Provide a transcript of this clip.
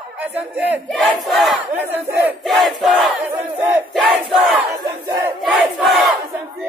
SMC change করো, SMC change করো, SMC change করো, SMC change করো, SMC।